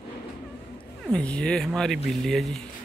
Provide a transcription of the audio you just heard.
ये हमारी बिल्ली है जी।